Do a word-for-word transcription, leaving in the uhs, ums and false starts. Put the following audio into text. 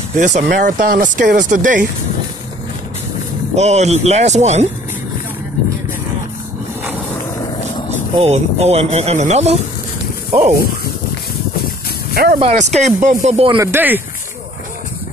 It's a marathon of skaters today. Oh, last one. Oh, oh, and, and, and another. Oh, everybody skate bump up on the day.